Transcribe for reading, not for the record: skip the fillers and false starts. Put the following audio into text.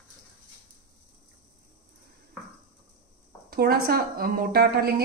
थोड़ा सा मोटा आटा लेंगे।